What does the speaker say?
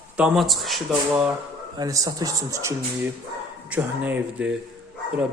Dama çıxışı da var. Yəni satış üçün tikilməyib. Köhnə evdir. Bura.